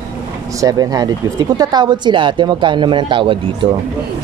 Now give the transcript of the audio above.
750. Kung tatawad sila ate, magkano naman ang tawad dito?